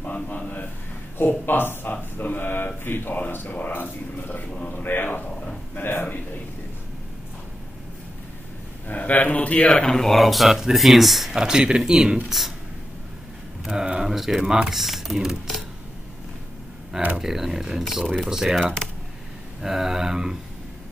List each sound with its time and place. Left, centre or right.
0.0 s speech: left
4.6 s a sound: left
8.8 s a man's voice: left
9.8 s speech: centre
11.4 s speech: centre
12.3 s speech: centre
13.7 s speech: centre
17.2 s speech: centre